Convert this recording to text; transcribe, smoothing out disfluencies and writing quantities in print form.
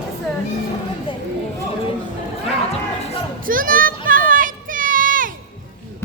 준호 오빠 화이팅!